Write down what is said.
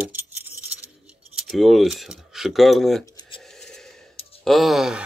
Твердость шикарная.